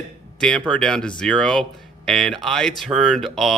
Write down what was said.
Damper down to 0, and I turned